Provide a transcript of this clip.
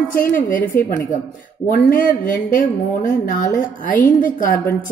செயினை வெரிஃபை பண்ணிக்கோ. 1 2 3 4 5 கார்பன்.